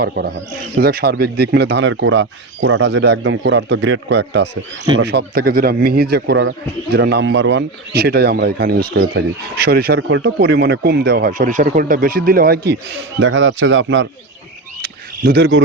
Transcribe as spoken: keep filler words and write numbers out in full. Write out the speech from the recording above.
করা হয়। তো যাক, সার্বিক দিক মিলে ধানের কোড়া, কোড়াটা যেটা একদম কোড়ার তো গ্রেড কয়েকটা আছে, আমরা সব থেকে যেটা মিহি যে কোড়া, যেটা নাম্বার ওয়ান, সেটাই আমরা এখানে ইউজ করে থাকি। সরিষার খোলটা পরিমাণে কম দেওয়া হয়। সরিষার খোলটা বেশি দিলে হয় কি, দেখা যাচ্ছে যে আপনার দুধের গরু।